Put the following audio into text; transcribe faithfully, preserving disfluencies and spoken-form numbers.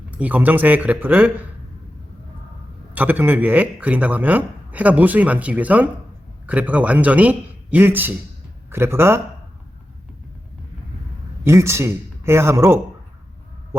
이 검정색 그래프를 좌표 평면 위에 그린다고 하면 해가 무수히 많기 위해선 그래프가 완전히 일치, 그래프가 일치해야 하므로.